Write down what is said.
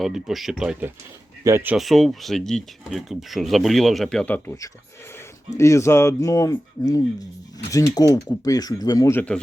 От і посчитайте. 5 часов сидіть, як що заболіла вже п'ята точка. І заодно, ну, Зіньковку пишуть, ви можете.